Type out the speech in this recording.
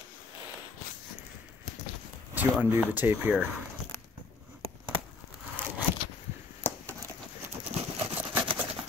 To undo the tape here.